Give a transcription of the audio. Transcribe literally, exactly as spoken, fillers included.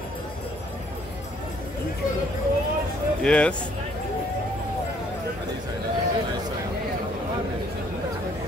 Yes.